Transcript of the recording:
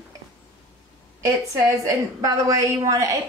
It says, and by the way, you want an